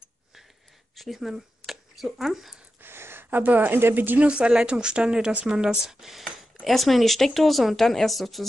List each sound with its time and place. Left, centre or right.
0.9 s speech: centre
2.8 s speech: right
4.2 s speech: right; by 8.5 s centre